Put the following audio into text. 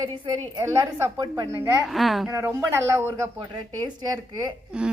சரி சரி, எல்லாரும் சப்போர்ட் பண்ணுங்க. நான் ரொம்ப நல்லா ஊறுகாய் போடுறேன், டேஸ்டியா இருக்கு.